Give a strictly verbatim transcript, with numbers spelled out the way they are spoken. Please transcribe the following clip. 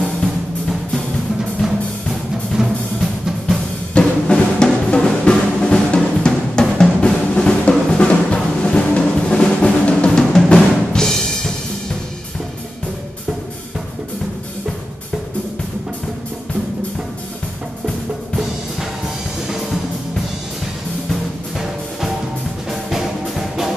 (no speech)